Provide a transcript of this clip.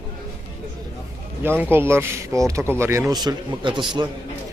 Yan kollar ve orta kollar yeni usul mıknatıslı.